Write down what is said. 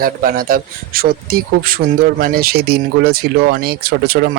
বানাতাম। সত্যি খুব সুন্দর মানে সেই দিনগুলো ছিল। অনেক ছোট ছোট।